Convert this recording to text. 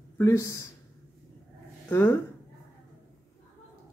Plus 1.